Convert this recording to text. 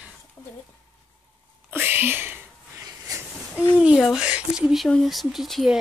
I'll do it. Okay. And yeah, he's gonna be showing us some GTA.